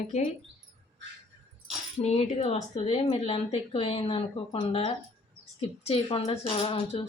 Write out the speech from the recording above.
నీట్గా వస్తుంది. మీరు లెంత్ ఎక్కువైంది అనుకోకుండా స్కిప్ చేయకుండా.